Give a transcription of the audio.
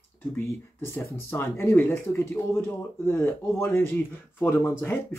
to be the seventh sign. Anyway, let's look at the overall energy for the months ahead.